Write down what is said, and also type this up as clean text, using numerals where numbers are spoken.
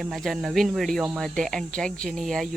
माझ्या नवीन व्हिडिओमध्ये and jack जिनी या.